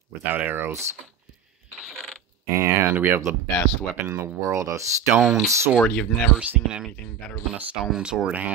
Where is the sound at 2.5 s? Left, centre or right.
Right.